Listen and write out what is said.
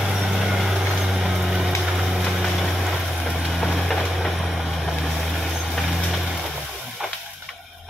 (no speech)